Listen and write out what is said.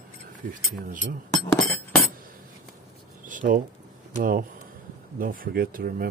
15 as well. So now don't forget to remember.